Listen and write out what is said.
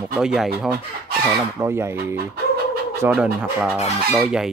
Một đôi giày thôi, có thể là một đôi giày Jordan hoặc là một đôi giày.